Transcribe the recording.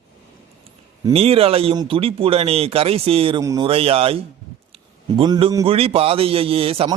நீரலையும் துடிப்புடனே கரை சேரும் நுரையாய் குண்டுங்குழி பாதையையே சமன்.